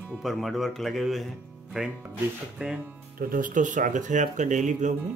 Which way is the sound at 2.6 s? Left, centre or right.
Centre.